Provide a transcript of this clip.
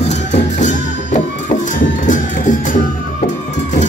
(no speech)